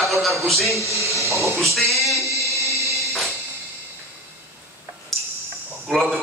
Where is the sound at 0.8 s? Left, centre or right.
Right.